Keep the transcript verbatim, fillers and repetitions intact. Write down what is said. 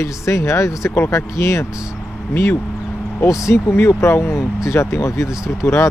De cem reais, você colocar quinhentos, mil ou cinco mil para um que já tem uma vida estruturada.